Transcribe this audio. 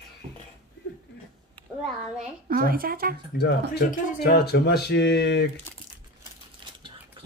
왜 안 해? 어, 이제 하자. 자, 불 좀 켜주세요. 자, 저맛씩.